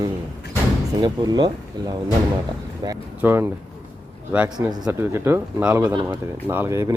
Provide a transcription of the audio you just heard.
సింగపూర్లో ఇలా ఉందన్నమాట. చూడండి, వ్యాక్సినేషన్ సర్టిఫికెట్ నాలుగోది అనమాట. ఇది 4 అయిపోయినాయి.